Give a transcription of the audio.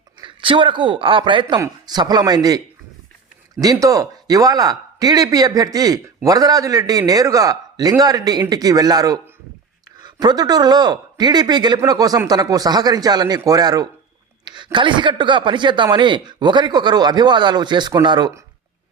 చివరకు ఆ ప్రయత్నం సఫలమైంది. దీంతో ఇవాళ టీడీపీ అభ్యర్థి వరదరాజులరెడ్డి నేరుగా లింగారెడ్డి ఇంటికి వెళ్లారు. ప్రొద్దుటూరులో టీడీపీ గెలుపున కోసం తనకు సహకరించాలని కోరారు. కలిసికట్టుగా పనిచేద్దామని ఒకరికొకరు అభివాదాలు చేసుకున్నారు.